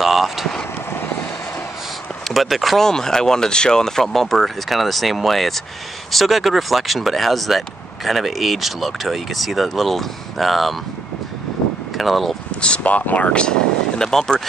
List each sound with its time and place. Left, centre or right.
0.0 s vehicle: centre
2.2 s speech: centre
2.8 s speech: centre
12.0 s speech: centre
12.4 s a sound: left
12.8 s speech: left; by 14.4 s centre